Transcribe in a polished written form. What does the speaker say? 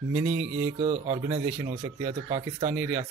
Mini एक organisation हो सकती है। तो पाकिस्तानी रियासत।